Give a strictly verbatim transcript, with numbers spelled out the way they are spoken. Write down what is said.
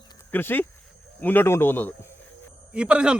കൃഷി മുന്നോട്ട് കൊണ്ടുപോകുന്നത്. ഈ പ്രദേശം.